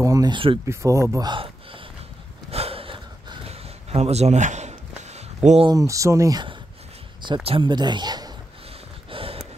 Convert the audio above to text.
On this route before, but that was on a warm, sunny September day.